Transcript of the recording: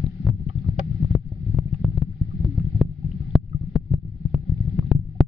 (no speech)